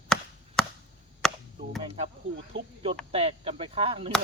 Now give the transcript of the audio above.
ดูแมงทับพลูทุบจนแตกกันไปข้างนึง